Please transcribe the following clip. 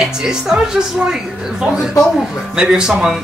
Lettuce? That was just like vomit. It was a bowl of lettuce. Maybe if someone